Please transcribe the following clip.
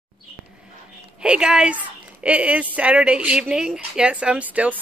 Hey guys, it is Saturday evening. Yes, I'm still